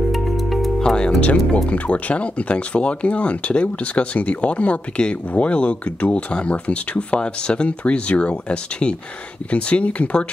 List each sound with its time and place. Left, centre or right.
0.1 s music: centre
0.7 s speech: centre
1.7 s speech: left
7.2 s speech: left